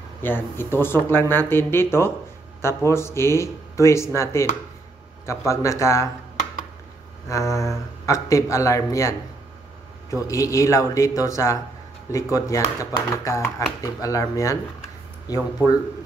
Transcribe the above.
Yan, itusok lang natin dito, tapos i-twist natin kapag naka active alarm yan. So iilaw dito sa likod yan kapag naka-active alarm yan. Yung full.